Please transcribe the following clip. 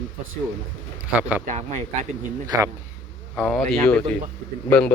ฟอสซิลนะ ครับครับ จากไม้กลายเป็นหินนะครับ อ๋อที่อยู่ที่ เบิ่งบ่ที่เป็น เบิ่ง